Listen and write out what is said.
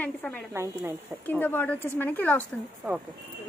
95 madam. 1995. కింద border వచ్చేసి మనకి ఇలా వస్తుంది. ఓకే.